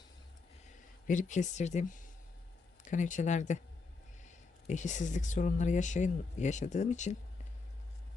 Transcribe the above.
Verip kestirdiğim kaneviçelerde eşitsizlik sorunları yaşadığım için.